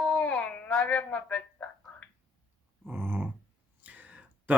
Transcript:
Наверно, десь так. Ага.